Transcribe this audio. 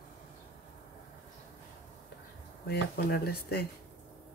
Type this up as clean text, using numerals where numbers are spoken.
Voy a ponerle este.